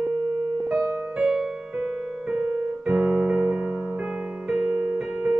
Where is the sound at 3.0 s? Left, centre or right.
Centre.